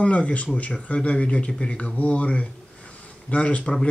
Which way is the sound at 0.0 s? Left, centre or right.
Left.